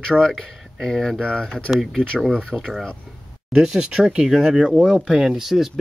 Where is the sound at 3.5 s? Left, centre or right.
Centre.